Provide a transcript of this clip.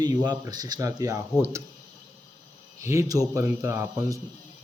युवा प्रशिक्षणार्थी आहोत हे जोपर्यंत आपण.